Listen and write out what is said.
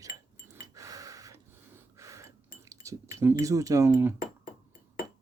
지금 이소정.